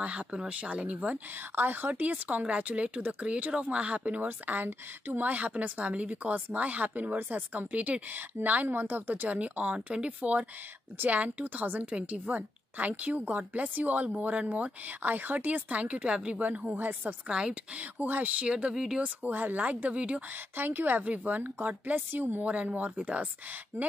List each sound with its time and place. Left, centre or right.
0.0 s speech: right
4.2 s a woman's voice: right
5.3 s a woman's voice: right
16.3 s a woman's voice: right
17.3 s speech: centre
17.7 s a woman's voice: right
19.2 s speech: right
20.5 s a woman's voice: right
22.1 s a woman's voice: right
22.4 s speech: right
23.7 s a woman's voice: right